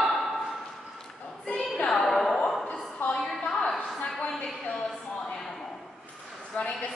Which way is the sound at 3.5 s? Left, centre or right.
Centre.